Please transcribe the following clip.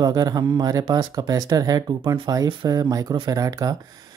तो अगर हमारे पास कैपेसिटर है 2.5 माइक्रोफैराड का,